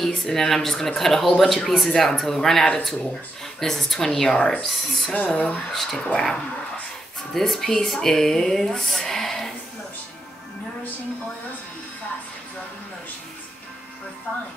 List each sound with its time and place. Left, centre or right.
0.0 s a woman's voice: centre
4.6 s speech: centre
5.1 s speech: left
5.7 s speech: centre
5.9 s a woman's voice: centre